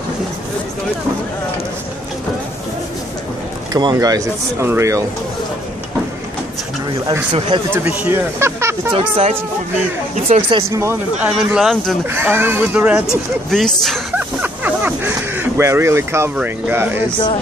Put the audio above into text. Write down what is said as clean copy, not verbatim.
Come on, guys, it's unreal. It's unreal. I'm so happy to be here. It's so exciting for me. It's so exciting moment. I'm in London. I'm with the red. This. We're really covering, guys.